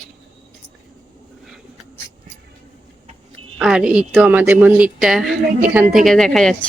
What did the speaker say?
আর এই তো আমাদের মন্দিরটা এখান থেকে দেখা যাচ্ছে।